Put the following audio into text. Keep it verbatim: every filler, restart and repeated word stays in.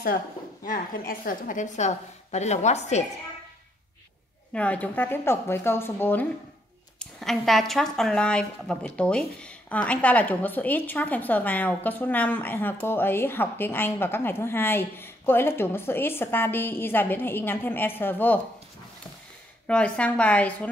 S nha, thêm s chứ không phải thêm s. Và đây là watches. Rồi chúng ta tiếp tục với câu số bốn. Anh ta chat online vào buổi tối. À, anh ta là chủ ngữ số ít, chat thêm s vào. Câu số năm, cô ấy học tiếng Anh vào các ngày thứ hai. Cô ấy là chủ ngữ số ít, study, y dài biến thành y ngắn, thêm s vô. Rồi sang bài số.